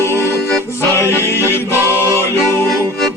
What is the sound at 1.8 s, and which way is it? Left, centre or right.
Music, right.